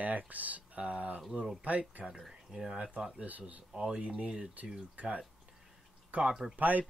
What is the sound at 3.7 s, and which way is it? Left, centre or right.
Speech, centre.